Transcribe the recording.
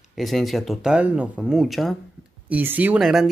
Esencia total, no fue mucha. Y sí una gran